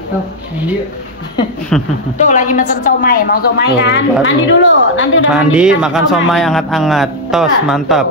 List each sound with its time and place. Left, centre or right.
1.7 s speech: centre
2.1 s a woman's voice: left
5.3 s speech: centre